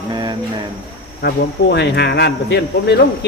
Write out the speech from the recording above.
แม่นแม่น ครับผมปู่ให้5 ล้านเปอร์เซ็นต์ผมได้ลงคลิป